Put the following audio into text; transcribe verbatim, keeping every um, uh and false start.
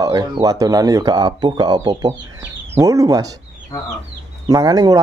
Eh, wadonane yo gak abuh, gak apa-apa. Wolu, Mas. Heeh. Mangane.